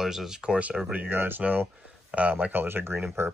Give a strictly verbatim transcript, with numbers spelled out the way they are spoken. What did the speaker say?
As of course, everybody you guys know, uh, my colors are green and purple.